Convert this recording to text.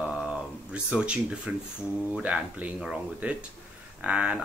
researching different food and playing around with it. And